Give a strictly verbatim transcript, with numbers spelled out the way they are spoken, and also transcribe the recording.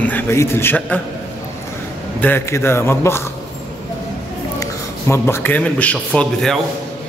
بقية الشقة. ده كده مطبخ، مطبخ كامل بالشفاط بتاعه.